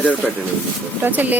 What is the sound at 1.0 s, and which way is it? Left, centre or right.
Speech, right.